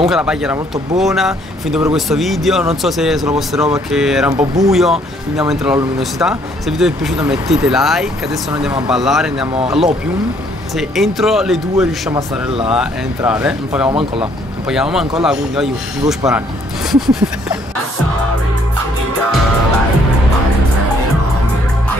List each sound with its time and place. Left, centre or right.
0.0 s speech: centre
12.1 s speech: centre
12.7 s speech: centre
13.8 s speech: centre
14.7 s speech: centre